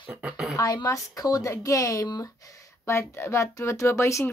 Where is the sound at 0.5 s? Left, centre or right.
Left.